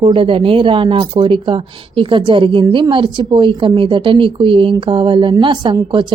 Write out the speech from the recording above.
కూడదనే రా నా కోరిక. ఇక జరిగింది మర్చిపో. ఇక మీదట నీకు ఏం కావాలన్నా సంకోచ.